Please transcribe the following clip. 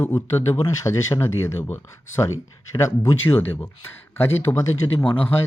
উত্তর দেবো না, সাজেশনও দিয়ে দেবো, সরি, সেটা বুঝিয়েও দেবো। কাজেই তোমাদের যদি মনে হয়।